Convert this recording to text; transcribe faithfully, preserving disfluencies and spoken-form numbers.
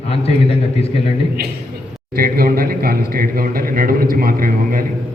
ఆంచే విధంగా తీసుకెళ్ళండి. స్ట్రైట్గా ఉండాలి, కాళ్ళు స్ట్రైట్గా ఉండాలి, నడుము నుంచి మాత్రమే వంగాలి.